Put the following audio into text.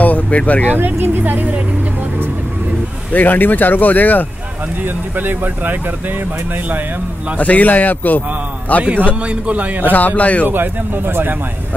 पेट भर गया। ऑमलेट की इनकी सारी वैरायटी मुझे बहुत अच्छी लगती है। तो एक हांडी में चारों का हो जाएगा? हाँ जी, हाँ जी, पहले एक बार ट्राई करते हैं भाई, नहीं लाए हम। अच्छा ये लाए हैं आपको? हाँ। आप नहीं, हम इनको लाए हैं। अच्छा आप लाए हो? आए थे हम दोनों भाई।